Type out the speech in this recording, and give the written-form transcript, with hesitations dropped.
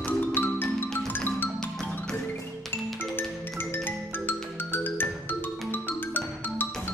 (no speech)